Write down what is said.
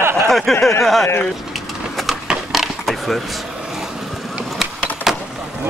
Flips.